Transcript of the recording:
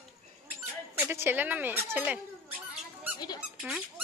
এটা ছেলে না মেয়ে? ছেলে। হুম।